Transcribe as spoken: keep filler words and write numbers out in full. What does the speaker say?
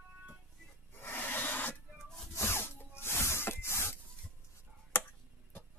(no speech)